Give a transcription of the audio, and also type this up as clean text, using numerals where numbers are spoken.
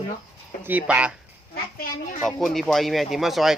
จี่ปลา ขอบคุณอีพ่ออีแม่ที่มาซอย